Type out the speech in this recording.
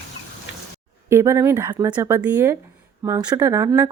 এবার আমি ঢাকনা চাপা দিয়ে মাংসটা রান্না।